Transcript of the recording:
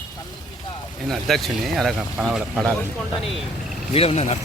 నేను అధ్యక్షుని, అలాగ పడాలని వీడియో ఉన్నది.